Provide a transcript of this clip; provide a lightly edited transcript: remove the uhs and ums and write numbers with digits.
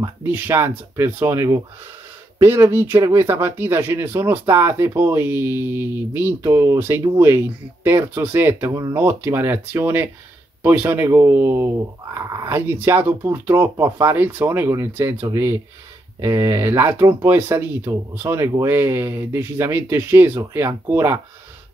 Di chance per Sonego per vincere questa partita ce ne sono state, poi vinto 6-2 il terzo set con un'ottima reazione, poi Sonego ha iniziato purtroppo a fare il Sonego, nel senso che l'altro un po' è salito, Sonego è decisamente sceso e ancora.